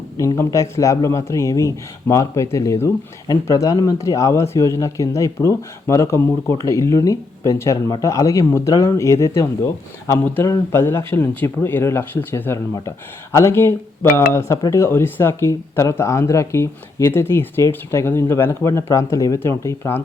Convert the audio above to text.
Income tax స్లాబ్లో మాత్రం ఏమీ మార్పు అయితే లేదు. అండ్ ప్రధానమంత్రి ఆవాస్ యోజన కింద ఇప్పుడు మరొక 3 కోట్ల ఇల్లుని పెంచారనమాట. అలాగే ముద్ర లోన్ ఏదైతే ఉందో ఆ ముద్ర లోన్ 10 లక్షల నుంచి ఇప్పుడు 20 లక్షలు చేశారనమాట. అలాగే సపరేట్గా ఒరిస్సాకి, తర్వాత ఆంధ్రాకి ఏదైతే ఈ స్టేట్స్ ఉంటాయి కదా, ఇందులో వెనకబడిన ప్రాంతాలు ఏవైతే ఉంటాయి ఈ ప్రాంతాలు.